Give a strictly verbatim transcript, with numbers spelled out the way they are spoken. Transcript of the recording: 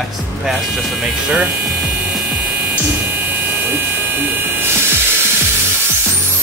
Pass just to make sure.